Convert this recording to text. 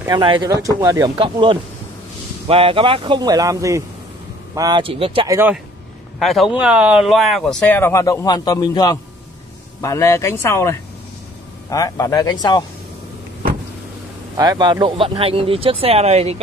Em này thì nói chung là điểm cộng luôn. Và các bác không phải làm gì mà chỉ việc chạy thôi. Hệ thống loa của xe là hoạt động hoàn toàn bình thường. Bản lề cánh sau này. Đấy, bản lề cánh sau. Đấy, và độ vận hành thì chiếc xe này thì.